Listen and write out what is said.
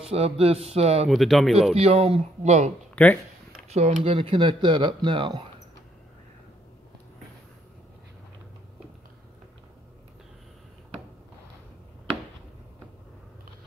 Of this with a dummy load. 50 ohm load. Okay. So I'm going to connect that up now.